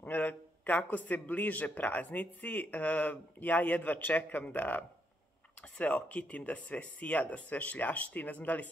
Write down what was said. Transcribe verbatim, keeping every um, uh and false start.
Kako se bliže praznici, ja jedva čekam da sve okitim, da sve sija, da sve šljašti. Ne znam da li